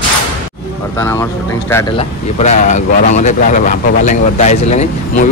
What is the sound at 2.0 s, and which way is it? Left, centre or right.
Speech, left.